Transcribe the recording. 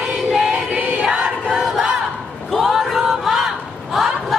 Failleri yargıla, koruma, akla.